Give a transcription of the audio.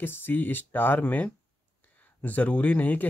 कि सी स्टार में ज़रूरी नहीं कि।